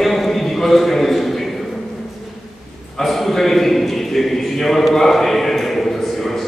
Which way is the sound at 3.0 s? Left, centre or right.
Centre.